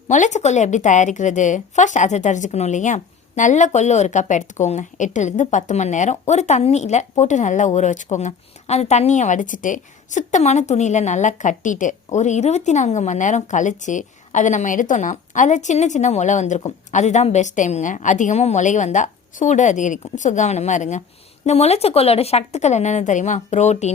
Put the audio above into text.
முளைச்ச கொள்ளு எப்படி தயாரிக்கிறது? ஃபர்ஸ்ட் அதை தெரிஞ்சுக்கணும் இல்லையா? நல்ல கொள்ளு ஒரு கப் எடுத்துக்கோங்க. 8லேருந்து 10 மணி நேரம் ஒரு தண்ணியில் போட்டு நல்லா ஊற வச்சுக்கோங்க. அந்த தண்ணியை வடிச்சிட்டு சுத்தமான துணியில் நல்லா கட்டிட்டு ஒரு 24 மணி நேரம் கழித்து அதை நம்ம எடுத்தோம்னா அதில் சின்ன சின்ன முளை வந்திருக்கும். அதுதான் பெஸ்ட் டைமுங்க. அதிகமாக முளை வந்தால் சூடு அதிகரிக்கும். ஸோ கவனமாக இருங்க. இந்த முளைச்ச கொள்ளோட சத்துக்கள் என்னென்னு தெரியுமா? புரோட்டீன்.